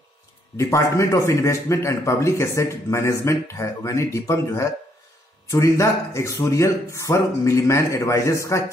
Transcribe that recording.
Department of investment and public asset management है यानी डीपम जो है चुनिंदा एक्चुरियल फर्म मिलीमैन एडवाइजर्स का